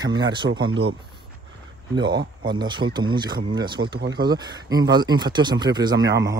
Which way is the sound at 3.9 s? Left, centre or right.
Right.